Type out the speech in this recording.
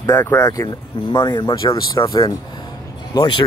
Back rack and money and a bunch of other stuff. And long story